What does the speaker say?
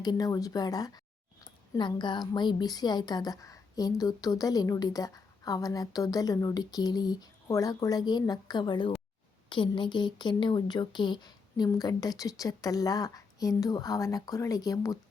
ಗಿನ್ನೆ ಉಜ್ಜಬ್ಯಾಡ, ನಂಗ ಮೈ ಬಿಸಿ ಆಯ್ತದ ಎಂದು ತೊದಲಿ ನುಡಿದ. ಅವನ ತೊದಲು ನುಡಿ ಕೇಳಿ ಒಳಗೊಳಗೇ ನಕ್ಕವಳು. ಕೆನ್ನೆಗೆ ಕೆನ್ನೆ ಉಜ್ಜೋಕೆ ನಿಮ್ ಗಡ್ಡ ಚುಚ್ಚತ್ತಲ್ಲ ಎಂದು ಅವನ ಕೊರಳಿಗೆ.